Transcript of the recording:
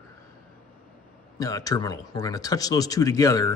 terminal. We're going to touch those two together.